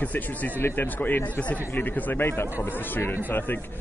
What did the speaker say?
Constituencies the Lib Dems got in specifically because they made that promise to students. And I think